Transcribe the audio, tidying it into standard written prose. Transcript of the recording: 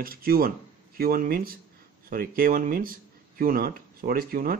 Next Q1. Q1 means, sorry, K1 means Q0. So what is Q0?